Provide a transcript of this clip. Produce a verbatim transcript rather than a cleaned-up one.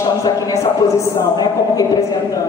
Estamos aqui nessa posição, né, como representantes.